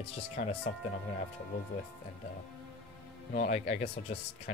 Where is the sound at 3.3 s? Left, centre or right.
Left.